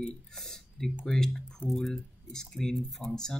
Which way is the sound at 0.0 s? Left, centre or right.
Centre.